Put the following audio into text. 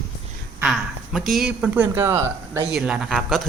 เมื่อกี้เพื่อนๆก็ได้ยินแล้วนะครับก็